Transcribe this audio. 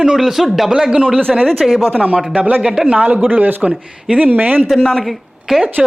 Noodles, double egg noodles అనేది చేయబోతున్నాం అన్నమాట. డబుల్ ఎగ్ అంటే 4 గుడ్లు వేసుకొని, ఇది మేము తినడానికే.